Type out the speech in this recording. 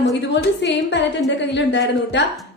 ഇതുപോലത്തെ same palette എന്റെ കയ്യിലുണ്ടായിരുന്നു കേട്ടാ.